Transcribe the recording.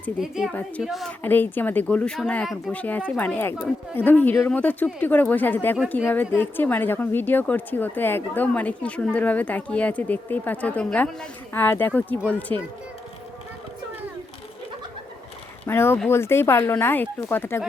দেখতেই পাচ্ছ। আর এই যে আমাদের গোলু সোনা এখন বসে আছে, মানে একদম একদম হিরোর মতো চুপটি করে বসে আছে। দেখো কিভাবে দেখছে, মানে যখন ভিডিও করছি ও তো একদম মানে কি সুন্দরভাবে তাকিয়ে আছে, দেখতেই পাচ্ছ তোমরা। আর দেখো কি বলছে, মানে ও বলতেই পারলো না একটু কথাটা।